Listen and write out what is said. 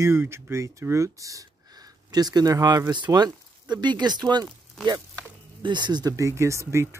Huge beetroots. Just gonna harvest one, the biggest one. Yep, this is the biggest beet.